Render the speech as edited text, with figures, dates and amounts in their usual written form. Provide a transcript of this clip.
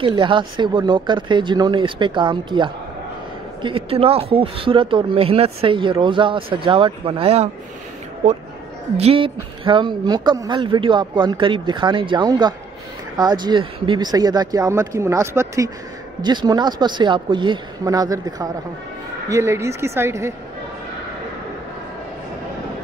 के लिहाज से वो नौकर थे जिन्होंने इस पे काम किया कि इतना खूबसूरत और मेहनत से ये रोज़ा सजावट बनाया। और ये हम मुकम्मल वीडियो आपको अनकरीब दिखाने जाऊंगा। आज ये बीबी सैयदा की आमद की मुनासबत थी, जिस मुनासबत से आपको ये मनाज़िर दिखा रहा हूँ। ये लेडीज़ की साइड है।